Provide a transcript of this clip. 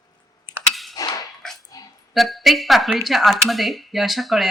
प्रत्येक पाकळीच्या आतमध्ये या अशा कळ्या.